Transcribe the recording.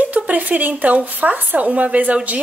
Se tu preferir, então, faça uma vez ao dia.